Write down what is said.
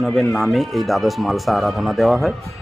নামে এই দ্বাদশ মালসা আরাধনা দেওয়া হয়।